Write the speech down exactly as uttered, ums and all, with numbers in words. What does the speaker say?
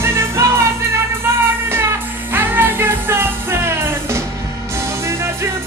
See the powers in the morning, I reggae something. I'm in a dream.